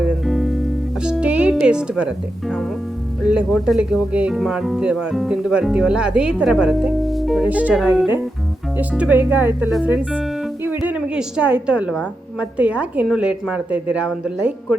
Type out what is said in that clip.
ಅಷ್ಟೇ ಟೇಸ್ಟ್ ಬರುತ್ತೆ. ನಾವು ಒಳ್ಳೆ ಹೋಟೆಲಿಗೆ ಹೋಗಿ ಹೇಗೆ ಮಾಡ್ತೇವೆ, ತಿಂದು ಬರ್ತೀವಲ್ಲ, ಅದೇ ಥರ ಬರುತ್ತೆ. ನೋಡಿ ಎಷ್ಟು ಚೆನ್ನಾಗಿದೆ, ಎಷ್ಟು ಬೇಗ ಆಯ್ತಲ್ಲ ಫ್ರೆಂಡ್ಸ್. ಈ ವಿಡಿಯೋ ನಿಮಗೆ ಇಷ್ಟ ಆಯಿತು ಅಲ್ವಾ? ಮತ್ತು ಯಾಕೆ ಇನ್ನೂ ಲೇಟ್ ಮಾಡ್ತಾಯಿದ್ದೀರಾ? ಒಂದು ಲೈಕ್ ಕೊಡಿ.